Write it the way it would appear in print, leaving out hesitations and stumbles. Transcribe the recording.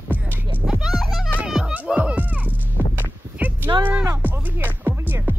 Yeah. Whoa. No, no, no, no. Over here, over here.